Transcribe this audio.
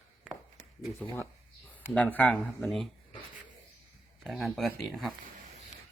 ดูสภาพ ด้านข้างนะครับตัวนี้ ใช้งานปกตินะครับ